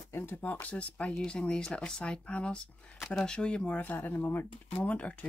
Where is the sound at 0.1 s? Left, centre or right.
Left.